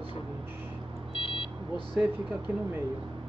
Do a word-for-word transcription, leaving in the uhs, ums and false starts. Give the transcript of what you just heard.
O seguinte. Você fica aqui no meio.